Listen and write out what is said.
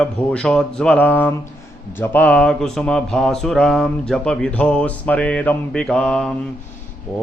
भूषोज्ज्वलां जपाकुसुमभासुरां जपविधौ स्मरेदम्बिकाम्।